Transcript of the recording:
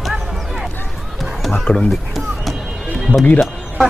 అక్కడ ఉంది బగీరా.